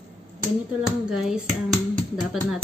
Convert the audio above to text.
Ganito lang guys ang dapat natin.